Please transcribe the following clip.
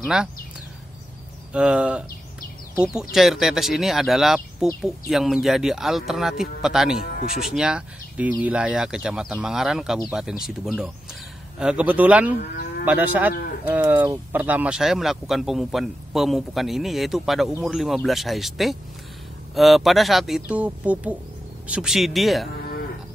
Karena pupuk cair tetes ini adalah pupuk yang menjadi alternatif petani, khususnya di wilayah Kecamatan Mangaran, Kabupaten Situbondo. Kebetulan pada saat pertama saya melakukan pemupukan ini, yaitu pada umur 15 HST, pada saat itu pupuk subsidi ya.